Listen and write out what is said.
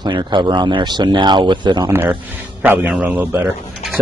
Cleaner cover on there, so now with it on there, probably going to run a little better.